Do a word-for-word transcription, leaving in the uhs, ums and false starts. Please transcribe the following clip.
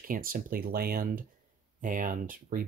Can't simply land and